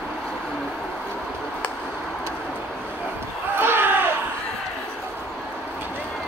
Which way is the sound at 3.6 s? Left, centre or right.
Right.